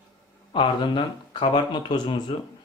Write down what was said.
Ardından kabartma tozumuzu.